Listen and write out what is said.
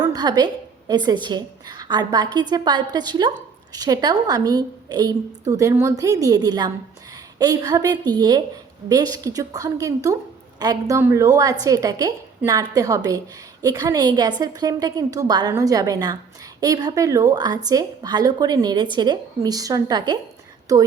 দারুণভাবে এসেছে। আর বাকি যে পাল্পটা ছিল সেটাও আমি এই দুধের মধ্যেই দিয়ে দিলাম। এইভাবে দিয়ে বেশ কিছুক্ষণ কিন্তু একদম লো আছে এটাকে নাড়তে হবে। এখানে গ্যাসের ফ্লেমটা কিন্তু বাড়ানো যাবে না। এইভাবে লো আঁচে ভালো করে নেড়ে চেড়ে মিশ্রণটাকে তৈরি।